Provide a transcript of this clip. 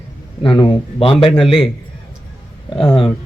ನಾನು ಬಾಂಬೆನಲ್ಲಿ.